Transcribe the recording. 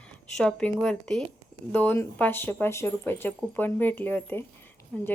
शॉपिंगवरती दोन 500-500 रुपयाचे कुपन भेटले होते. म्हणजे.